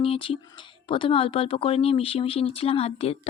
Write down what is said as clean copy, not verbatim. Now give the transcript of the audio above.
নিয়েছি। প্রথমে অল্প অল্প করে নিয়ে মিশিয়ে মিশিয়ে নিচ্ছিলাম হাত দিয়ে।